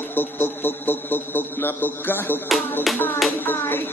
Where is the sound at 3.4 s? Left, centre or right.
Left.